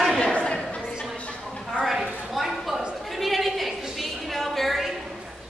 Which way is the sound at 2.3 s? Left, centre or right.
Centre.